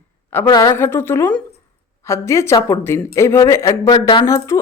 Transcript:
আবার আর এক হাঁটু তুলুন, হাত দিয়ে চাপড় দিন। এইভাবে একবার ডান হাঁটু।